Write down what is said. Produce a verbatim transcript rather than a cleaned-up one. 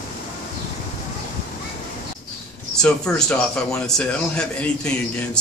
So first off, I want to say I don't have anything against